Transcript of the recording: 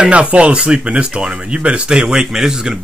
Not fall asleep in this tournament. You better stay awake, man. This is going to